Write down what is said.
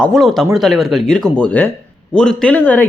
அவ்வளோ தமிழ் தலைவர்கள் இருக்கும்போது ஒரு தெலுங்கரை